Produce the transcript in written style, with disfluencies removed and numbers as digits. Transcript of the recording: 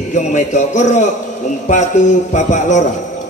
jong mai To' Korro, umpatu Papa Lora.